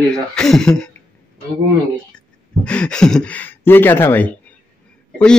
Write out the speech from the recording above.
ये क्या था भाई?